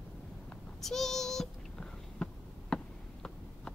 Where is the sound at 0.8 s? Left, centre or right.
Centre.